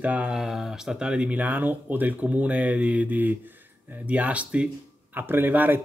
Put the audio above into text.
Statale di Milano o del comune di Asti a prelevare.